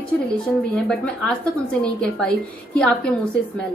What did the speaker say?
अच्छे रिलेशन भी हैं, बट मैं आज तक उनसे नहीं कह पाई कि आपके मुंह से स्मेल।